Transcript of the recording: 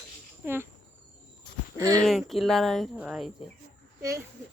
না। কিল্লার ঠকাইছে।